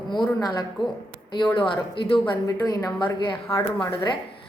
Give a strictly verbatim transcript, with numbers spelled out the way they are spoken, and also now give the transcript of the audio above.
ಮೂರು ನಾಲ್ಕು ಏಳು ಆರು. ಇದು ಬಂದುಬಿಟ್ಟು ಈ ನಂಬರ್ಗೆ ಆರ್ಡ್ರ್ ಮಾಡಿದ್ರೆ.